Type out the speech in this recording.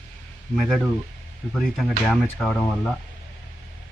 మెదడు విపరీతంగా డ్యామేజ్ కావడం వల్ల.